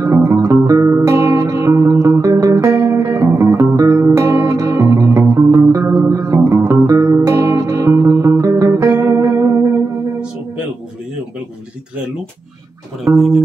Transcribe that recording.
Se yon bèl gwouv li ye, yon bèl gwouv li trè lou. Ou konnen gen.